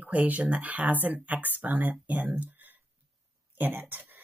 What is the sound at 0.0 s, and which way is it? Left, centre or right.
A woman's voice, right.